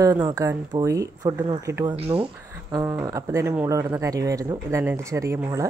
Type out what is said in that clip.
നോക്കാൻ പോയി, ഫുഡ് നോക്കിയിട്ട് വന്നു. അപ്പോൾ തന്നെ മോള് കിടന്ന് കരയുമായിരുന്നു. ഇതാണ് എന്റെ ചെറിയ മോള്.